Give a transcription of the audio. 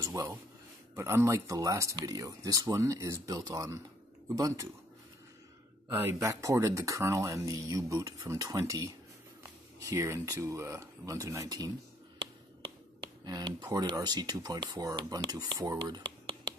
As well, but unlike the last video, this one is built on Ubuntu. I backported the kernel and the U-boot from 20 here into Ubuntu 19 and ported RC 2.4 Ubuntu forward.